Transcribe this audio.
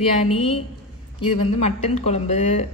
பிரியாணி, இது வந்து மட்டன் குழம்பு.